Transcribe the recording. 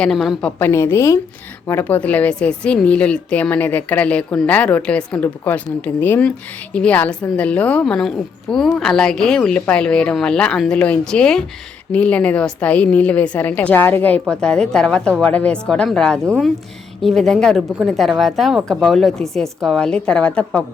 మనం పప్పు అనేది వడపోతలో వేసేసి నీళ్ళు తేమ అనేది ఎక్కడ లేకుండా రోట్లో వేసుకొని రుబ్బుకోవాల్సి ఉంటుంది. ఇవి అలసందల్లో మనం ఉప్పు అలాగే ఉల్లిపాయలు వేయడం వల్ల అందులోంచి నీళ్ళు అనేది వస్తాయి. నీళ్ళు వేసారంటే జారుగా అయిపోతుంది, తర్వాత వడ వేసుకోవడం రాదు. ఈ విధంగా రుబ్బుకున్న తర్వాత ఒక బౌల్లో తీసేసుకోవాలి. తర్వాత పప్పు.